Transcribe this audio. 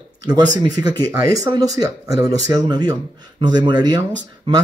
Lo cual significa que a esa velocidad, a la velocidad de un avión, nos demoraríamos más